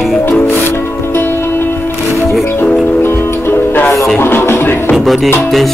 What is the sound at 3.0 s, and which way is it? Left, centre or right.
Music, left.